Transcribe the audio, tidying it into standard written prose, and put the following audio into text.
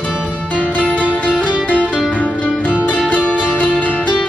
(no speech)